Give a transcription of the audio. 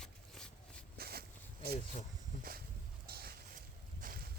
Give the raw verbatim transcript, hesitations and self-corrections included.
এই।